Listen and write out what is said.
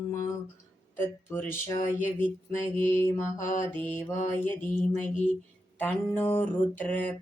தத்புருஷாய வித்மகே மகாதேவாய தீமகி தன்னோ ருத்ர.